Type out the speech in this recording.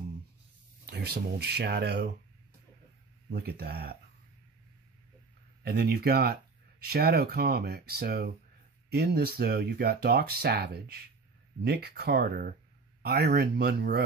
Here's some old Shadow. Look at that. And then you've got Shadow Comics. So in this, though, you've got Doc Savage, Nick Carter, Iron Munro.